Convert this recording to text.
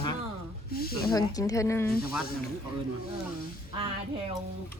ເພິ່ນกินเทื่อนึง จังหวัดหยังเขาเอิ้นมา แถว